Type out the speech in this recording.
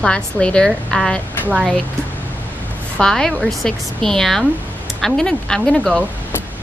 Class later at like 5 or 6 p.m. I'm gonna go.